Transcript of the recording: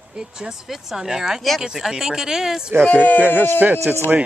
It just fits on there. I think it is. Yeah, if this fits, it's legal.